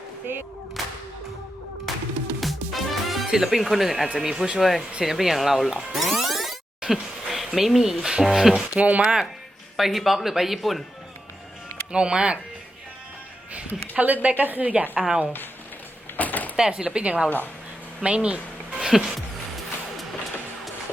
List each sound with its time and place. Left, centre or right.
0.8 s whip: centre
1.9 s music: centre
3.2 s speech: centre
8.8 s speech: centre
9.7 s speech: centre
11.9 s speech: centre
13.9 s a woman's voice: right
16.1 s a sound: left
16.6 s speech: centre
17.2 s a woman's voice: left
18.0 s a sound: centre
18.9 s music: centre